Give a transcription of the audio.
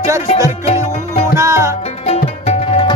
چرس درکړي وونه.